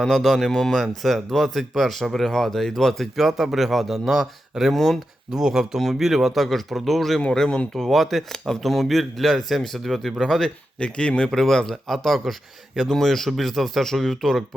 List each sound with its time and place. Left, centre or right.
0.0 s speech: centre
3.2 s speech: centre
5.3 s speech: centre
6.4 s speech: centre
7.3 s speech: centre
7.7 s speech: centre
8.3 s speech: centre
10.8 s speech: left
11.3 s speech: centre
12.9 s speech: centre